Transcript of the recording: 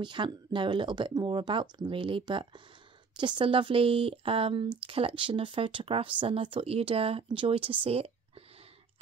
We can't know a little bit more about them really, but just a lovely collection of photographs, and I thought you'd enjoy to see it.